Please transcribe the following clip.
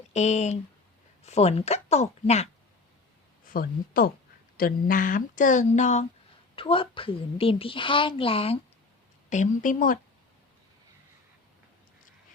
เอง ฝนก็ตกหนัก ฝนตกจนน้ำเจิ่งนองทั่วผืนดินที่แห้งแล้งเต็มไปหมด